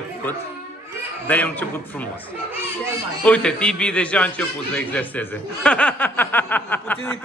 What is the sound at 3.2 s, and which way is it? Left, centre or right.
A man's voice, centre.